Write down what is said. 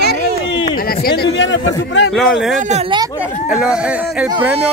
Henry viene por su premio. Los lentes. El premio.